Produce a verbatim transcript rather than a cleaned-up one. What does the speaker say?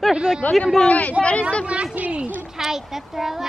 They're the cutest. What is the too tight? The throw.